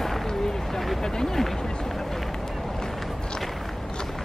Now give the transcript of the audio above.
Видишь, там никогда не.